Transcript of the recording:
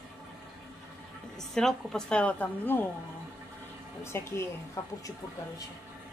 Стиралку поставила там, ну, всякие хапур-чупур, короче.